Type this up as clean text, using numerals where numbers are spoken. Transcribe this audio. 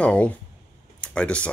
Now, I decided.